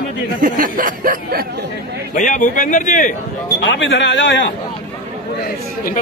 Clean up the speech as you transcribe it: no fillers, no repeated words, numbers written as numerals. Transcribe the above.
भैया भूपेंद्र जी आप इधर आ जाओ यहाँ।